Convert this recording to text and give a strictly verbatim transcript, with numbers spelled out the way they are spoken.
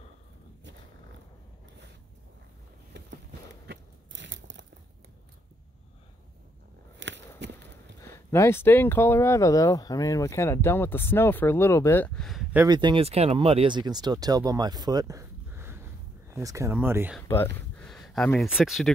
Nice day in Colorado though. I mean, we're kind of done with the snow for a little bit. Everything is kind of muddy, as you can still tell by my foot. It's kind of muddy, but I mean, sixty degrees.